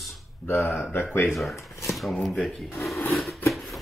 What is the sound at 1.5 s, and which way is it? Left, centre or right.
Speech, left.